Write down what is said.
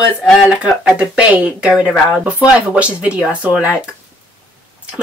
Was like a debate going around. Before I even watched this video, I saw like